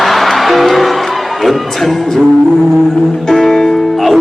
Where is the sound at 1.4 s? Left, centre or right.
Centre.